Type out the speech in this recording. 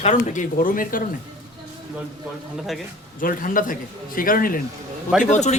কারণটা কি গরমের কারণে? জল ঠান্ডা থাকে। জল ঠান্ডা থাকে সেই কারণে নিলেন। প্রতি বছরই।